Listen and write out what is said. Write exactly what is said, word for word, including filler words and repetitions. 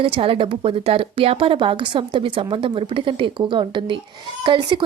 చాలా డబ్బు పొందుతారు. వ్యాపార భాగస్వామితో మీ సంబంధం మునుపటి కంటే ఎక్కువగా ఉంటుంది. కలిసి.